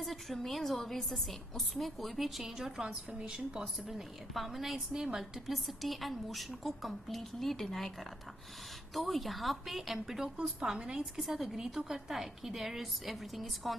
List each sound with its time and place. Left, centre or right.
0.0 s a woman's voice: centre
2.8 s a woman's voice: right
3.8 s a woman's voice: centre
4.9 s a woman's voice: centre
5.5 s a woman's voice: centre
8.9 s a woman's voice: centre